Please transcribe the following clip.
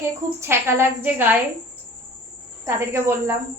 খুব ছ্যাঁকা লাগছে গায়ে, তাদেরকে বললাম।